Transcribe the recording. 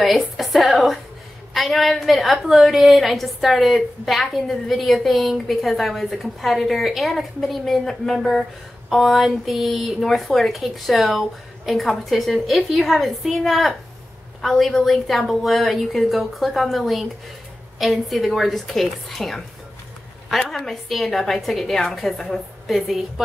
Anyways, so I know I haven't been uploading. I just started back into the video thing because I was a competitor and a committee member on the North Florida Cake Show and competition. If you haven't seen that, I'll leave a link down below and you can go click on the link and see the gorgeous cakes. Hang on. I don't have my stand up. I took it down because I was busy.